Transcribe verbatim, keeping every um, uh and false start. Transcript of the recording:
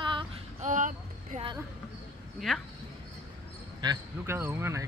Og perler. Ja. Ja, nu gad ungerne ikke.